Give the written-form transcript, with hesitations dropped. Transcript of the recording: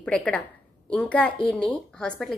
ఇప్పుడు ఎక్కడ? ఇంకా ఈయన్ని హాస్పిటల్.